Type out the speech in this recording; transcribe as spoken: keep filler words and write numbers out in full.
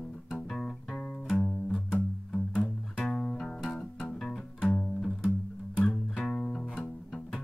(no speech)